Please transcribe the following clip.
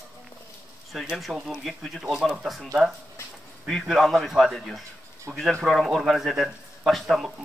Söylemiş olduğum yek vücut olma noktasında büyük bir anlam ifade ediyor. Bu güzel programı organize eden başta.